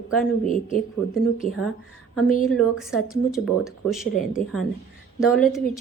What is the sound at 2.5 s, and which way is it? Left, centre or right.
Speech, centre.